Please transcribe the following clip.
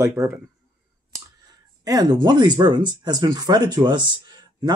Like bourbon. And one of these bourbons has been provided to us not